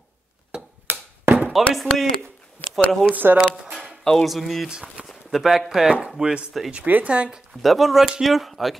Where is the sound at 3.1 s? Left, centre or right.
Right.